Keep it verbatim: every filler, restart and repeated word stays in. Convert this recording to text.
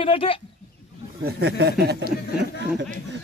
Penalty.